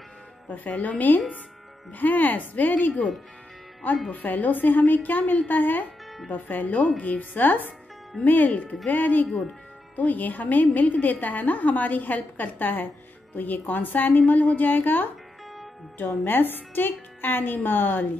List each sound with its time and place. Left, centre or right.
0.5 s a woman's voice: left
4.1 s a woman's voice: left